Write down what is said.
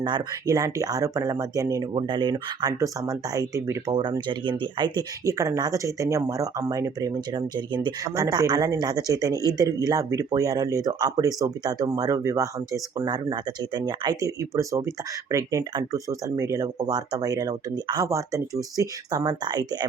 ఇలాంటి ఆరోపణల మధ్య నేను ఉండలేను అంటూ సమంత అయితే విడిపోవడం జరిగింది. అయితే ఇక్కడ నాగ చైతన్య మరో అమ్మాయిని ప్రేమించడం జరిగింది. తన పేరు అలానే నాగ చైతన్య ఇద్దరు ఇలా విడిపోయారో లేదో అప్పుడే శోభితతో మరో వివాహం చేసుకున్నారు నాగ చైతన్య. అయితే ఇప్పుడు శోభిత ప్రెగ్నెంట్ అంటూ సోషల్ మీడియాలో ఒక వార్త వైరల్ అవుతుంది. ఆ వార్తను చూసి సమంత అయితే.